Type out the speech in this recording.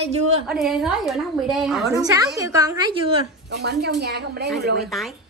Dưa. Ở đây hết rồi nó không bị đen hả? Sáu kêu con hái dưa. Còn mình trong nhà không bị đen rồi. Mấy tay.